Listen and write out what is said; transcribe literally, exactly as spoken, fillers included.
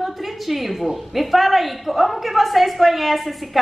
Nutritivo. Me fala aí, como que vocês conhecem esse